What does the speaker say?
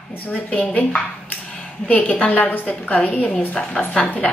Eso depende de qué tan largo esté tu cabello, y el mío está bastante largo.